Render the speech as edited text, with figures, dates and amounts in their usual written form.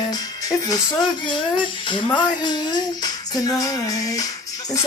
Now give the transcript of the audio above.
It feels so good in my hood tonight. It's